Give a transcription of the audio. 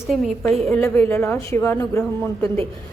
మీపై ఎల్లవేళలా శివానుగ్రహం ఉంటుంది.